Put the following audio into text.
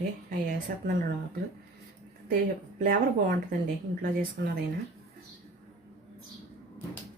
అవి వేసేస్తున్నాను 2 ఆకులు. ఫ్లేవర్ బాగుంటుందండి ఇంట్లో చేసుకున్నదైనా.